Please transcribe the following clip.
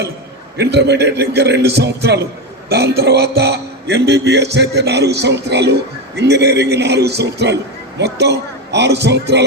Intermediate ఇంకా 2 సంవత్సరాలు, దాని తర్వాత ఎంబీబీఎస్ అయితే 4 సంవత్సరాలు, ఇంజనీరింగ్ 4 సంవత్సరాలు, మొత్తం 6 సంవత్సరాలు.